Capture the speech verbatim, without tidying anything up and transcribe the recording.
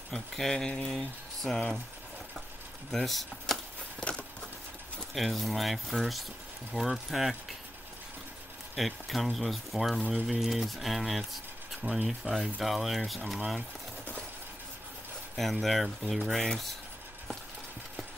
Okay, so this is my first horror pack. It comes with four movies and it's twenty-five dollars a month, and they're Blu-rays.